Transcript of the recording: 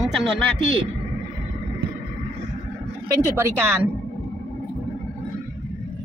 จำนวนมากที่ เป็นจุดบริการ